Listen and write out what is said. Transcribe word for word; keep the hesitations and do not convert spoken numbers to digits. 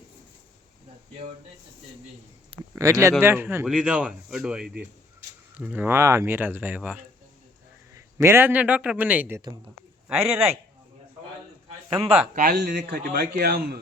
એટલે જ બેઠા ને. ભૂલી જવાનું અડવાઈ દે. વાહ મિરાજભાઈ વાહ, મિરાજને ડોક્ટર બનાવી દે. તંબા અરે રાય તંબા. કાલની નહીં ખાતી, બાકી આમ.